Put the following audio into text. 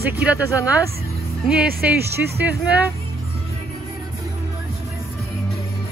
Секирате за нас, ние се исчистивме.